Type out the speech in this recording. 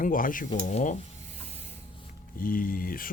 참고하시고 이.